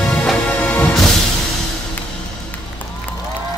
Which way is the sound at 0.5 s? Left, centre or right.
Left.